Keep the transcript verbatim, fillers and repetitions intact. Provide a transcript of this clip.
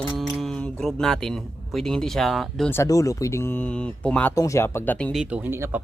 Yung groove natin, pwedeng hindi siya doon sa dulo, pwedeng pumatong siya pagdating dito, hindi na.